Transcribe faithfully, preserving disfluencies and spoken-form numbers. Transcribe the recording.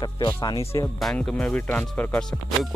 सकते हो आसानी से, बैंक में भी ट्रांसफ़र कर सकते हो।